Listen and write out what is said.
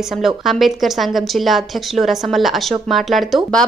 అంబేద్కర్ సంఘం జిల్లా అధ్యక్షులు రసమల్ల అశోక్ మాట్లాడుతూ.